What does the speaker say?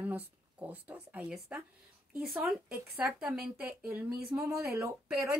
Los costos, ahí está. Y son exactamente el mismo modelo, pero en